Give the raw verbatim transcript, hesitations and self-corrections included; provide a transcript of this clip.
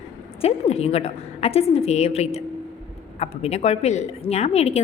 ചിലപ്പം കഴിയും കേട്ടോ. അച്ഛന്റെ ഫേവറേറ്റ്. അപ്പോൾ പിന്നെ കുഴപ്പമില്ല. ഞാൻ മേടിക്കുന്നത്.